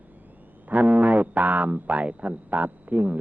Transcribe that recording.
ท่านไม่ตามไปท่านตัดทิ้ง